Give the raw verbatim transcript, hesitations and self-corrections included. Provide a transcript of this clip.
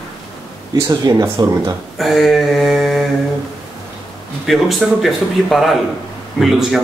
Ή σας βγαίνει αυθόρμητα; Ε, εγώ πιστεύω ότι αυτό πήγε παράλληλα. Μιλώντας για